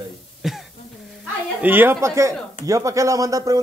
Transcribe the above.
¿Y yo para qué? ¿Yo para qué la mandar preguntar?